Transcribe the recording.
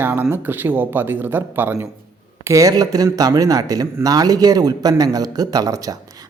ആണെന്ന് കൃഷി വകുപ്പ് അധികൃതർ പറഞ്ഞു. കേരളത്തിലും തമിഴ്നാട്ടിലും നാളികേര ഉൽപ്പന്നങ്ങൾക്ക് തളർച്ച.